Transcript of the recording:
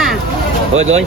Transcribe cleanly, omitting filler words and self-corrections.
हो, 2.